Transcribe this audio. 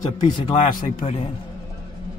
It's a piece of glass they put in.